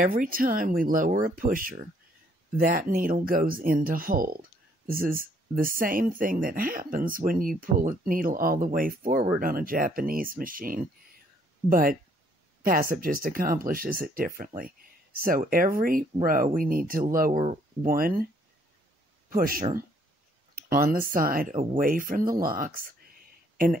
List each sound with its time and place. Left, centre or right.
0.0 s speech: right
19.3 s speech: right